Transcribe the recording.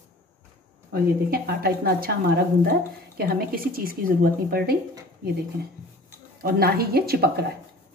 और ये देखें आटा इतना अच्छा हमारा गूंदा है कि हमें किसी चीज़ की ज़रूरत नहीं पड़ रही। ये देखें, और ना ही ये चिपक रहा है।